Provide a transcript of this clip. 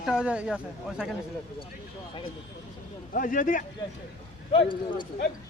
একটা ওই যে ইয়ে আছে, ওই সাইকেল।